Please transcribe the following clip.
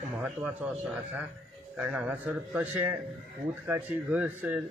म्हत्वाचो असो आसा, कारण हांगासर तशें उदकाची गरज.